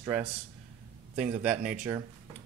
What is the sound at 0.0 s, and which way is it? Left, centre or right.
Speech, centre.